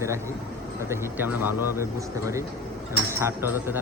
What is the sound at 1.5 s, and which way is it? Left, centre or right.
A man's voice, centre.